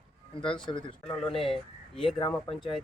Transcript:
ఇంత సెలవు తీసుకుంటాం. మండలంలోనే ఏ గ్రామ పంచాయతీ.